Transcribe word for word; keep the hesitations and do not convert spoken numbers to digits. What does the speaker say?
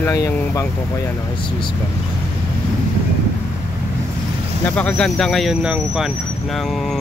Lang yung bangko ko yan, oh, Swiss Bank. Napakaganda ngayon ng kan ng.